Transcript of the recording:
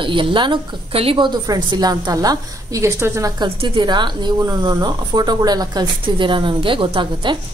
ಎಲ್ಲಾನು ಕಲಿಬೋದು ಫ್ರೆಂಡ್ಸ್, ಇಲ್ಲ ಅಂತಲ್ಲ. ಈಗ ಎಷ್ಟೋ ಜನ ಕಲ್ತಿದ್ದೀರಾ ನೀವು, ಫೋಟೋಗಳೆಲ್ಲ ಕಲಿಸ್ತಿದ್ದೀರಾ, ನನಗೆ ಗೊತ್ತಾಗುತ್ತೆ.